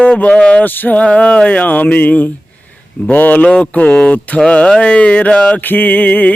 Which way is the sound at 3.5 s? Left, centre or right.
Left.